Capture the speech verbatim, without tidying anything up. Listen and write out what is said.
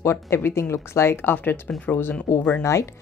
What everything looks like after it's been frozen overnight.